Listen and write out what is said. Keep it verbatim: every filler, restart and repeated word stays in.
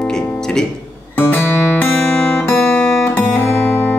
Oke, jadi.